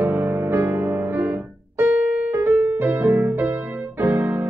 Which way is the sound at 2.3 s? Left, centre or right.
Right.